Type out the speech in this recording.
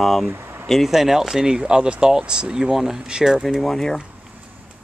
Anything else? Any other thoughts that you want to share with anyone here?